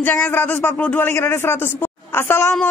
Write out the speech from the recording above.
Panjangnya 142, lingkarannya 110. Assalamualaikum.